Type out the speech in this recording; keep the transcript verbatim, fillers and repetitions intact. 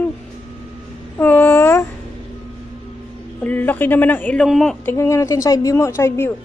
Oh. Ang laki naman ng ilong mo. Tingnan nga natin side view mo. Side view.